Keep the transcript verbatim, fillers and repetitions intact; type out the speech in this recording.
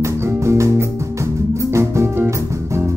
(no speech)